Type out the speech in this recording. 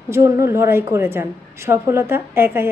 জন্য লড়াই করে যান, সফলতা একাই।